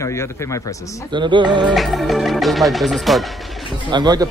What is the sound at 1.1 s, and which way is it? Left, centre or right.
Speech, centre.